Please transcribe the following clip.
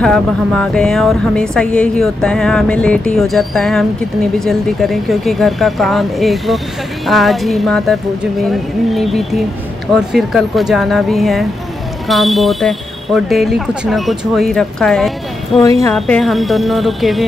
अब हम आ गए हैं और हमेशा यही होता है, हमें लेट ही हो जाता है, हम कितनी भी जल्दी करें, क्योंकि घर का काम एक वो आज ही माता पूजनी भी थी और फिर कल को जाना भी है, काम बहुत है और डेली कुछ ना कुछ हो ही रखा है। और यहाँ पे हम दोनों रुके हुए।